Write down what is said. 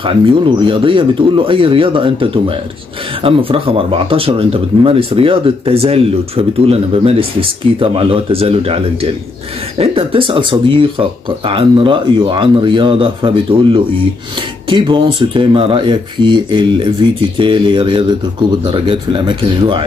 عن ميوله الرياضية، بتقول له أي رياضة أنت تمارس. أما في رقم 14 أنت بتمارس رياضة تزلج، فبتقول أنا بمارس ال ski طبعا اللي هو التزلج على الجليد. أنت بتسأل صديقك عن رأيه عن رياضة، فبتقول له إيه؟ Que penses-tu، ما رأيك في ال VTT اللي هي رياضة ركوب الدراجات في الأماكن الوعرة.